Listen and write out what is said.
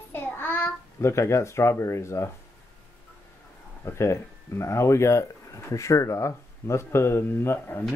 Shirt off. Look, I got strawberries off. Okay, now we got her shirt off. Let's put a new